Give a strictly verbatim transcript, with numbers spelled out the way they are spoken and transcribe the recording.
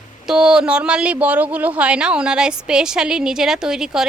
তো নর্মালি বড়গুলো হয় না, ওনারা স্পেশালি নিজেরা তৈরি করে।